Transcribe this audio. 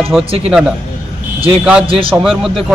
হচ্ছে কিনা না, যে কাজ যে সময়ের মধ্যে।